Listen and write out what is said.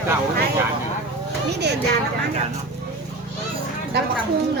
เจ้า นี่เดจานออกมา ตำบักหุ่ง